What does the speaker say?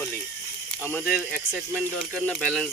বলি, আমাদের এক্সাইটমেন্ট দরকার না ব্যালেন্স?